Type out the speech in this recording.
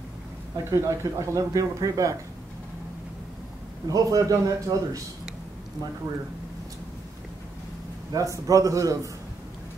I could never be able to pay it back. And hopefully I've done that to others in my career. That's the brotherhood of